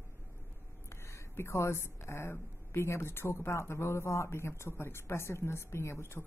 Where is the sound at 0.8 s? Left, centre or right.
Left.